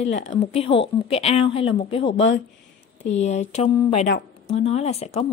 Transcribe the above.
Là một cái hồ, một cái ao hay là một cái hồ bơi. Thì trong bài đọc nó nói là sẽ có một.